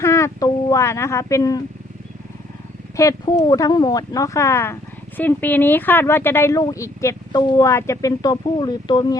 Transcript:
5 ตัวนะคะ เป็น เพศผู้ทั้งหมดเนาะค่ะ สิ้นปีนี้คาดว่าจะได้ลูกอีก7ตัว จะเป็นตัวผู้หรือตัวเมีย